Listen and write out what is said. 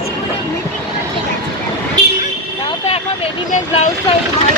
তাও তো এখন রেডিমেড ব্লাউজটা।